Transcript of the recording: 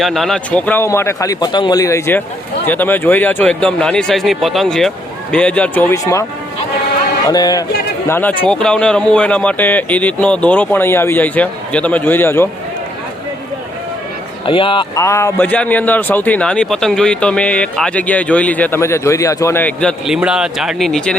ત્યાં નાના છોકરાઓ માટે ખાલી પતંગ મળી રહી છે, જે તમે જોઈ રહ્યા છો. એકદમ નાની સાઇઝની પતંગ છે 2024માં. અને નાના છોકરાઓને રમવું હોય એના માટે એ રીતનો દોરો પણ અહીંયા આવી જાય છે, જે તમે જોઈ રહ્યા છો. અહીંયા આ બજારની અંદર સૌથી નાની પતંગ જોઈ તો મેં એક આ જગ્યાએ જોયેલી છે, તમે જે જોઈ રહ્યા છો, અને એક્ઝેક્ટ લીમડા ઝાડની નીચેની.